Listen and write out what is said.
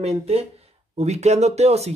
Ubicándote o siguiendo.